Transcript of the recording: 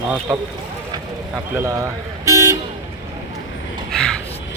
Nonstop आपल्याला.